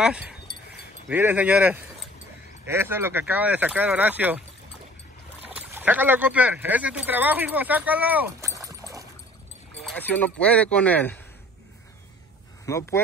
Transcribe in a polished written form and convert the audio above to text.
Miren, señores, eso es lo que acaba de sacar Horacio. Sácalo, Cooper. Ese es tu trabajo, hijo, sácalo. Horacio no puede con él. No puede.